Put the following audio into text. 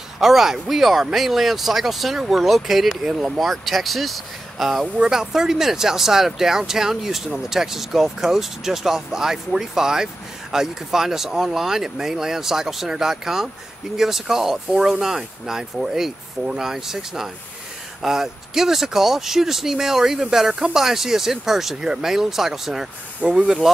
All right, we are Mainland Cycle Center. We're located in La Marque, Texas. We're about 30 minutes outside of downtown Houston on the Texas Gulf Coast, just off of I-45. You can find us online at mainlandcyclecenter.com. You can give us a call at 409-948-4969. Give us a call, shoot us an email, or even better, come by and see us in person here at Mainland Cycle Center, where we would love